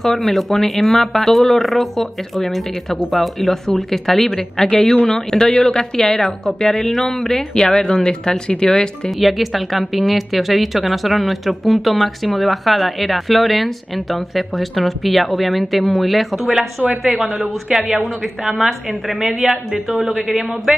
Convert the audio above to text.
Me lo pone en mapa. Todo lo rojo es obviamente que está ocupado y lo azul que está libre. Aquí hay uno. Entonces yo lo que hacía era copiar el nombre y a ver dónde está el sitio este. Y aquí está el camping este. Os he dicho que nosotros nuestro punto máximo de bajada era Florence, entonces pues esto nos pilla obviamente muy lejos. Tuve la suerte de cuando lo busqué había uno que estaba más entre media de todo lo que queríamos ver.